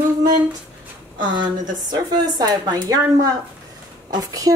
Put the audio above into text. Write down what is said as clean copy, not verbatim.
Movement on the surface. I have my yarn mop off camera.